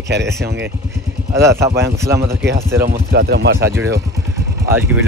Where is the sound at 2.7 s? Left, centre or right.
Right.